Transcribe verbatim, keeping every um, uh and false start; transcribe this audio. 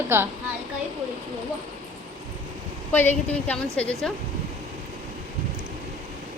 হালকা। হালকাই পড়েছি বাবা। কই দেখি তুমি কেমন সেজেছো।